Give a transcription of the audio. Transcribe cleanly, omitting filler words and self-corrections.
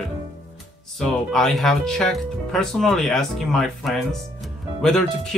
So I have checked personally asking my friends whether to keep.